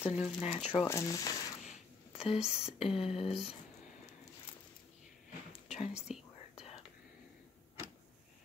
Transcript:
The New Natural, and this is, I'm trying to see where it's at.